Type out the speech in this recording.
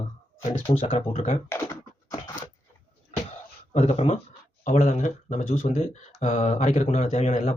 2 spoon சர்க்கரை போட்டிருக்கேன். அதுக்கப்புறமா அவ்வளோதாங்க, நம்ம ஜூஸ் வந்து அரைக்கிறதுக்கு உண்டான தேவையான எல்லா.